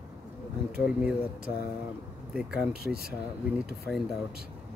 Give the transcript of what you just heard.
and told me that they can't reach her. We need to find out.